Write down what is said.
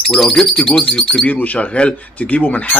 ولو جبت جوز كبير وشغال تجيبه من.